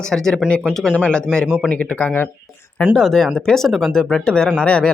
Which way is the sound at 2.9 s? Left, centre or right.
Centre.